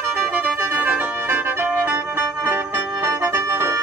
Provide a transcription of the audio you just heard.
(no speech)